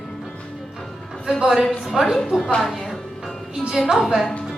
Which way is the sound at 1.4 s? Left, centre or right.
Centre.